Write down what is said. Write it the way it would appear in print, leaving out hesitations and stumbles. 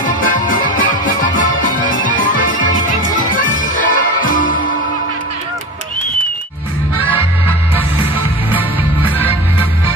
(no speech)